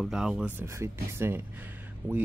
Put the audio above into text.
$12.50. We